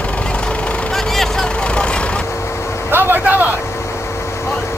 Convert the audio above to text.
Dawaj, dawaj!